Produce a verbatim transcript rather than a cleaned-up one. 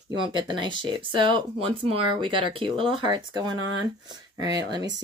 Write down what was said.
You won't get the nice shape. So once more, we got our cute little hearts going on. All right, let me see.